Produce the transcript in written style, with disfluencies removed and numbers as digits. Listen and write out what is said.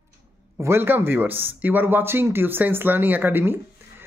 Welcome viewers, you are watching Tube Science Learning Academy.